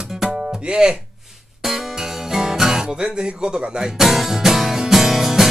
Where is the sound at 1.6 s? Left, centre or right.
Centre.